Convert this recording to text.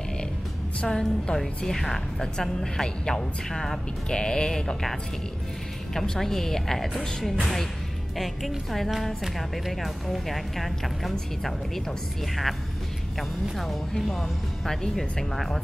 相對之下就真係有差別嘅個價錢。咁所以都算係經濟啦，性價比比較高嘅一間。咁今次就嚟呢度試下，咁就希望快啲完成埋我。